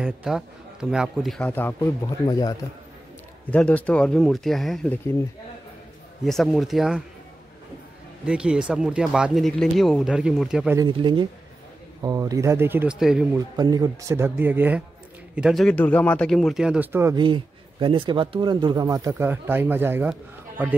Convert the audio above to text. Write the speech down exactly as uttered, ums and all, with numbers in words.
रहता तो मैं आपको दिखाता, आपको भी बहुत मज़ा आता। इधर दोस्तों और भी मूर्तियां हैं, लेकिन ये सब मूर्तियां देखिए, ये सब मूर्तियां बाद में निकलेंगी, वो उधर की मूर्तियां पहले निकलेंगी। और इधर देखिए दोस्तों, ये भी पन्नी को से ढक दिया गया है। इधर जो कि दुर्गा माता की मूर्तियां दोस्तों, अभी गणेश के बाद तुरंत दुर्गा माता का टाइम आ जाएगा। और।